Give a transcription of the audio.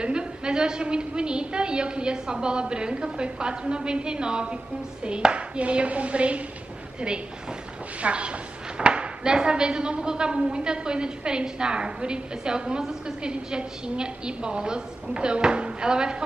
Mas eu achei muito bonita e eu queria só bola branca, foi R$ 4,99 com 6. E aí eu comprei 3 caixas. Dessa vez eu não vou colocar muita coisa diferente na árvore, vai ser algumas das coisas que a gente já tinha e bolas. Então ela vai ficar